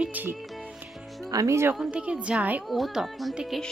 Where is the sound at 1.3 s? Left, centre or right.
Right.